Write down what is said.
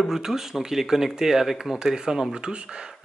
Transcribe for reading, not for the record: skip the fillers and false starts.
Bluetooth, donc il est connecté avec mon téléphone en Bluetooth.